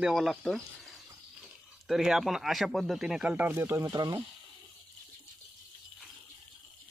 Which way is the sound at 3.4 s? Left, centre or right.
Right.